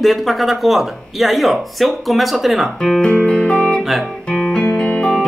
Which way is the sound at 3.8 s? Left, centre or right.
Centre.